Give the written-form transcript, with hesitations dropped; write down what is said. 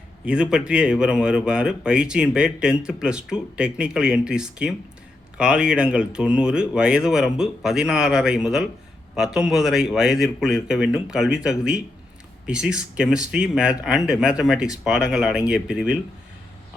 இது பற்றிய விவரம் வருமாறு. பயிற்சியின் பெயர் 10th+2 technical entry scheme. காலியிடங்கள் 90. வயது வரம்பு 16.5 முதல் 19.5 வயதிற்குள் இருக்க வேண்டும். கல்வி தகுதி physics, chemistry, math and mathematics பாடங்கள் அடங்கிய பிரிவில்.